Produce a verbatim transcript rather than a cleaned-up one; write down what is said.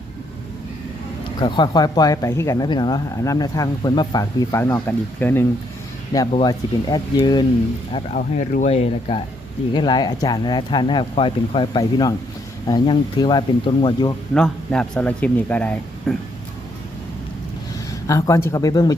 ก็ค่อยๆปล่อยไปที่กันนะพี่น้องเนาะอ่านำแนวทางเพิ่นมาฝากพี่ฝากน้องกันอีกเทื่อหนึง เนี่ยบ่ว่าสิเป็นแอดยืนแอดเอาให้รวยแล้วก็อีกหลายๆอาจารย์หลายๆท่านนะครับคอยเป็นคอยไปพี่น้องเอ่อยังถือว่าเป็นต้นงวดอยู่เนาะนะครับสำหรับคลิปนี้ก็ได้ อ่ะก่อนที่เขาไปเบิ่ง